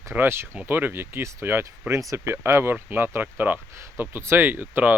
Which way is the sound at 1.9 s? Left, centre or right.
Right.